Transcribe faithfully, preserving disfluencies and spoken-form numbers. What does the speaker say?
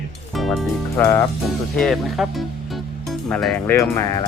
สวัสดีครับ ผมสุเทพนะครับ แมลงเริ่มมาแล้ว